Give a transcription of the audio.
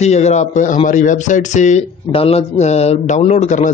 ही अगर आप हमारी वेबसाइट से डाउनलोड करना।